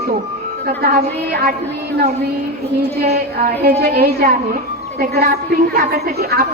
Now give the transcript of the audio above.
तर 10वी, 8वी, 9वी हे जे एज आहे ते ग्रास्पिंग कॅपॅसिटी.